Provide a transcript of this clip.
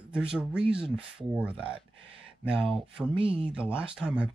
There's a reason for that. Now, for me, the last time I